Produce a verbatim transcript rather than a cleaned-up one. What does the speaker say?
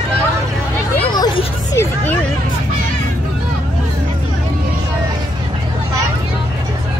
Ew, you can see his ear.